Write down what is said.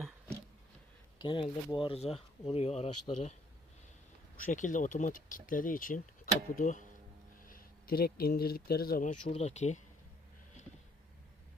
Genelde bu arıza oluyor araçları. Bu şekilde otomatik kilitlediği için kaputu direkt indirdikleri zaman şuradaki.